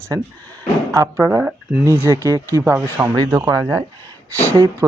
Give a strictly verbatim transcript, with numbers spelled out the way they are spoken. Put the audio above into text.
আপনারা নিজেকে কিভাবে সমৃদ্ধ করা যায় সেই।